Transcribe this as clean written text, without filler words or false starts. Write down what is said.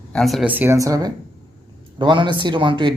Answer হবে C এর answer হবে। রোমান ওয়ানের সি, রোমান two এর।